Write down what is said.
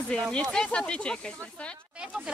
Zemljice, sad pričekajte.